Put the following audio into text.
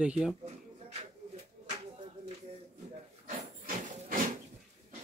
देखिए आप।